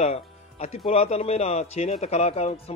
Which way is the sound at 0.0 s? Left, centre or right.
Left.